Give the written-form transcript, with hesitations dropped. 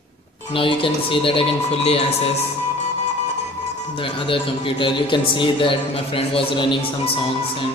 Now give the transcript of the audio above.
Now you can see that I can fully access the other computer. You can see that my friend was running some songs and